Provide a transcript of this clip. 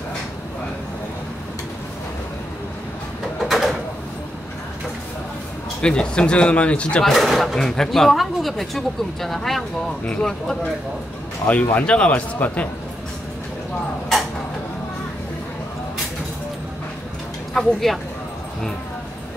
그지? 슴슴하니 진짜 맛있다. 응, 백반. 이거 한국의 배추볶음 있잖아, 하얀 거. 그거랑 똑같아. 아, 이거 완자가 맛있을 것 같아. 다 고기야. 응.